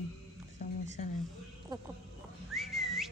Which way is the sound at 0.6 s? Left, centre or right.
Left.